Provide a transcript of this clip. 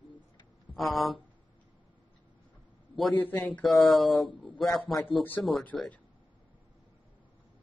What do you think graph might look similar to it?